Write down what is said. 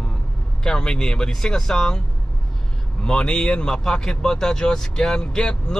Can't remember his name, but he sing a song, Money in my pocket, but I just can't get no.